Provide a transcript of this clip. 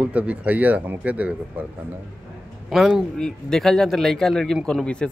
कुल तो बिखैया हमके देवे के पड़ता ना। देखल जाए तो लड़का लड़की में कोनो विशेष।